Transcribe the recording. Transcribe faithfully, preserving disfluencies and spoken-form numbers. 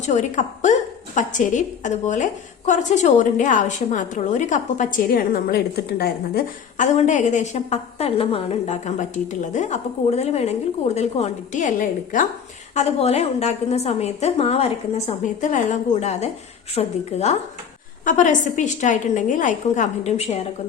ഒരു കപ്പ് പച്ചരി, അതുപോലെ കുറച്ച് ചോറിന്റെ ആവശ്യം മാത്രമുള്ളൂ. ഒരു കപ്പ് പച്ചരിയാണ് നമ്മൾ എടുത്തിട്ടുണ്ടായിരുന്നത്. അതുകൊണ്ട് ഏകദേശം പത്തെണ്ണമാണ് ഉണ്ടാക്കാൻ പറ്റിയിട്ടുള്ളത്. അപ്പോൾ കൂടുതൽ വേണമെങ്കിൽ കൂടുതൽ ക്വാണ്ടിറ്റി എല്ലാം എടുക്കുക. അതുപോലെ ഉണ്ടാക്കുന്ന സമയത്ത്, മാവ് അരക്കുന്ന സമയത്ത് വെള്ളം കൂടാതെ ശ്രദ്ധിക്കുക. അപ്പോൾ റെസിപ്പി ഇഷ്ടമായിട്ടുണ്ടെങ്കിൽ ലൈക്കും കമൻറ്റും ഷെയറൊക്കെ.